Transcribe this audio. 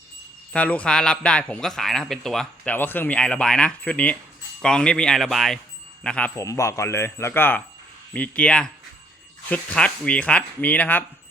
ถ้าลูกค้ารับได้ผมก็ขายนะเป็นตัว แต่ว่าเครื่องมีไอระบายนะ ชุดนี้กองนี้มีไอระบายนะครับผมบอกก่อนเลย แล้วก็ มีเกียร์ ชุดคลัตช์วีคลัตช์มีนะครับ